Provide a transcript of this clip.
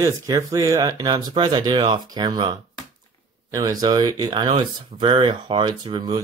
This carefully, and I'm surprised I did it off camera. Anyway, so I know it's very hard to remove.